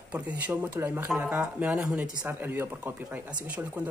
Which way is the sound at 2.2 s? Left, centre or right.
Right.